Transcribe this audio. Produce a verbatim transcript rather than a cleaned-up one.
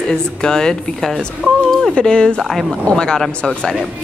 Is good because, oh, if it is, I'm, oh my God, I'm so excited.